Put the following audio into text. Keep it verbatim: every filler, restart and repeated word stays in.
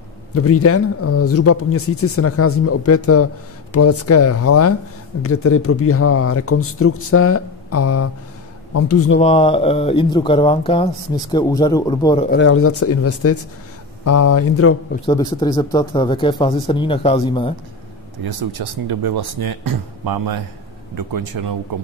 Dobrý den, zhruba po měsíci se nacházíme opět v plavecké hale, kde tedy probíhá rekonstrukce a mám tu znova Jindru Karvánka z Městského úřadu, odbor realizace investic. A Jindro, chtěl bych se tedy zeptat, v jaké fázi se nyní nacházíme? Takže v současné době vlastně máme dokončenou.